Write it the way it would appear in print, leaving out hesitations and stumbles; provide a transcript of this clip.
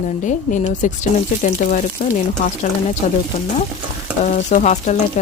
నేను 6th నుంచి 10th వరకు నేను హాస్టల్లోనే చదువుకున్నా. So hostel life.